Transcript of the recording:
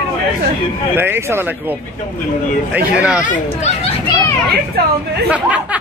Nee, ik sta er lekker op. Eentje ernaast. Ik dan?